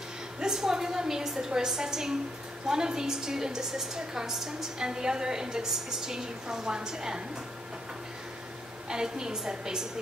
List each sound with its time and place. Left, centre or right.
0.4 s a woman's voice: centre
8.8 s a woman's voice: centre